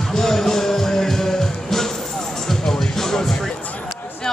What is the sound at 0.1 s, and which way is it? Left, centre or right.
Music, centre.